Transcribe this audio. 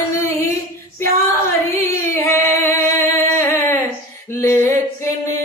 ही प्यारी है, लेकिन।